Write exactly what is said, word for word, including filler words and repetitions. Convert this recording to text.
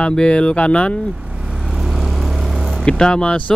Ambil kanan, kita masuk.